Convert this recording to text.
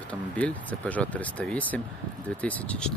Автомобіль — це Peugeot 308 2004.